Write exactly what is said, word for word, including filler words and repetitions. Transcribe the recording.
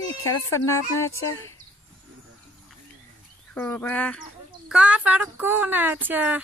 Kan du få den op, Nadja? Håber jeg. Godt, var du god, Nadja.